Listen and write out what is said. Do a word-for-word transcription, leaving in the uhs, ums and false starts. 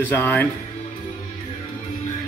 Designed.